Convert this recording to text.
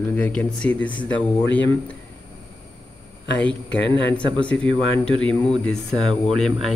You can see this is the volume icon, and suppose if you want to remove this volume